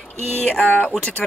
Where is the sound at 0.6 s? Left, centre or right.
Left.